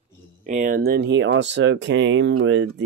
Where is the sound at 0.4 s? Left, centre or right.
Right.